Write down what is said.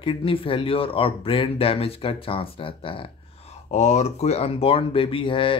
Kidney failure और brain damage का chance रहता है। और कोई अनबॉर्न बेबी है।